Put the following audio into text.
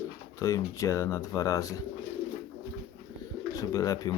To im dzielę na dwa razy, żeby lepiej.